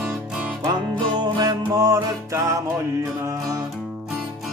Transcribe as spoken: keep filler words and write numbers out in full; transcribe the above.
Quando m'è morta moglie ma.